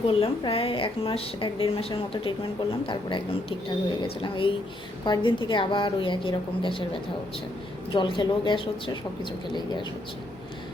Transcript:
করলাম প্রায় এক মাস, 1-1.5 মাসের মতো ট্রিটমেন্ট করলাম, তারপরে একদম ঠিকঠাক হয়ে গেছিলাম। এই কয়েকদিন থেকে আবার ওই একই রকম গ্যাসের ব্যথা হচ্ছে, জল খেলেও গ্যাস হচ্ছে, সব কিছু খেলেই গ্যাস হচ্ছে।